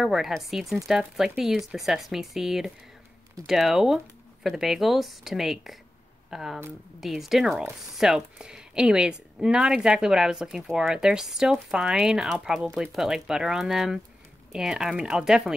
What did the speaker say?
Where it has seeds and stuff. It's like they used the sesame seed dough for the bagels to make these dinner rolls. So anyways, not exactly what I was looking for. They're still fine. I'll probably put like butter on them. And I mean, I'll definitely